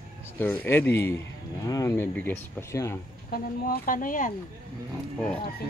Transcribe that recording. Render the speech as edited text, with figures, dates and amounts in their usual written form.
Mr. Eddie. Yan, may bigas pa siya. Kanan mo ang kano yan. Opo. Ating.